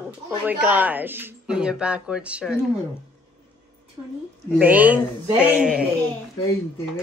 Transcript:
Oh my gosh. Your backwards shirt. ¿Qué número? 20. 20. 20.